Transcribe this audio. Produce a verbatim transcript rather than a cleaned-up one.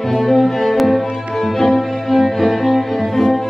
(no speech)